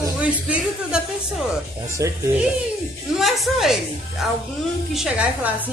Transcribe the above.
O espírito da pessoa. Com certeza. E não é só ele. Algum que chegar e falar assim,